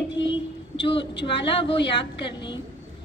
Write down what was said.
थी जो ज्वाला वो याद कर लें।